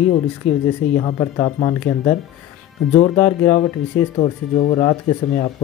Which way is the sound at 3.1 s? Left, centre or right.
Centre.